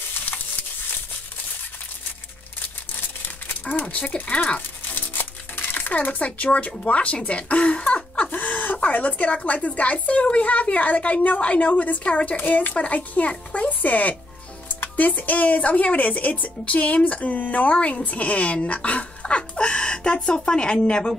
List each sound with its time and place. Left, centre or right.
3.8 s speech: left
4.6 s a sound: left
6.8 s speech: left
8.3 s chicken: left
8.7 s speech: left
12.4 s speech: left